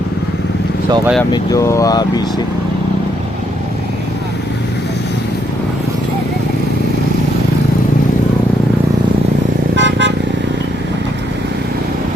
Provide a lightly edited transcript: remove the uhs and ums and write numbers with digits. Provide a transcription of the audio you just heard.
So kaya medyo busy.